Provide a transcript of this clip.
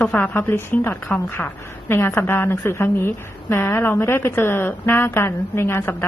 sofapublishing.com ค่ะ ในงานสัปดาห์หนังสือครั้งนี้ แม้เราไม่ได้ไปเจอหน้ากันในงานสัปดาห์